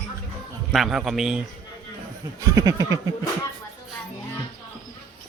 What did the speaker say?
น้ำเฮาก็มี